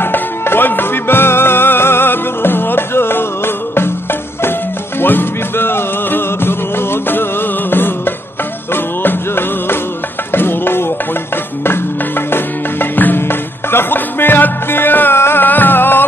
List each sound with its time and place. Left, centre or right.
0.0 s music: left
12.3 s music: left
15.4 s music: left